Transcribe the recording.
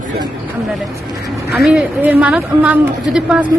আমরা আমি মানে যদি 5 মিনিট।